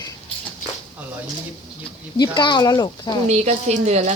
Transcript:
เอาเหรอ29 29แล้วลูก พรุ่งนี้ก็สิ้นเดือนแล้ว